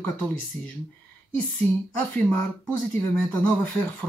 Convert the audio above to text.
Catolicismo, e sim afirmar positivamente a nova fé reformada.